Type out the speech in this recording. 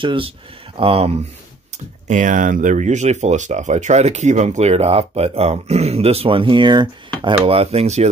And they were usually full of stuff. I try to keep them cleared off, but this one here, I have a lot of things here.